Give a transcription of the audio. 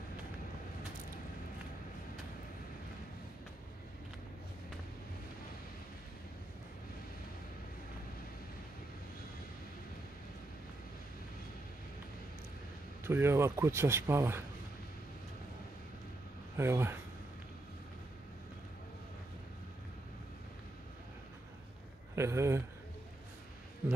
Tu je ova kuca spava. Evo.